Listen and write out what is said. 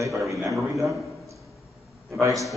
By remembering them and by exploring.